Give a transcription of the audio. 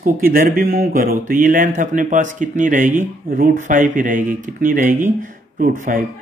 को किधर भी मूव करो तो ये लेंथ अपने पास कितनी रहेगी, √5 ही रहेगी। कितनी रहेगी, √5।